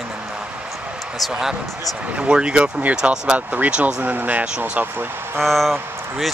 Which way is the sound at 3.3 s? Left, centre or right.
Right.